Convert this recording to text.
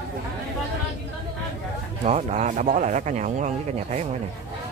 Đó, đã bó lại đó cả nhà, không biết cả nhà thấy không cả nhà.